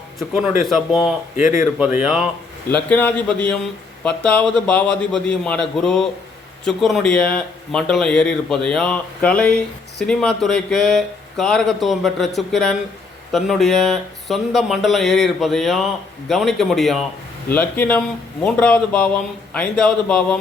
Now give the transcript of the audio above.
சுக்கிரனுடைய சப்பம் ஏறி இருப்பதையும், லக்கினாதிபதியும் 10வது பாவாதிபதியுமான குரு சுக்கிரனுடைய மண்டலம் ஏறி இருப்பதையும், கலை சினிமா துறைக்கு காரகத்துவம் பெற்ற சுக்கிரன் தன்னுடைய சொந்த மண்டலம் ஏறி இருப்பதையும் கவனிக்க முடியும். லக்கினம் 3வது பாவம் 5வது பாவம்.